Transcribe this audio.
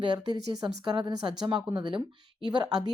വേർതിരിച്ച് സംസ്കരണത്തിന് സജ്ജമാക്കുന്നതിലും ഇവർ.